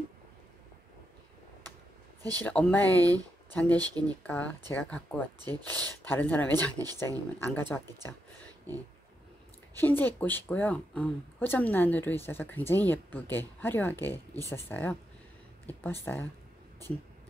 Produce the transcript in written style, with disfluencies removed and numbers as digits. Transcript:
사실 엄마의 장례식이니까 제가 갖고 왔지 다른 사람의 장례식장이면 안 가져왔겠죠. 예. 흰색 꽃이고요. 호접란으로 있어서 굉장히 예쁘게 화려하게 있었어요. 예뻤어요.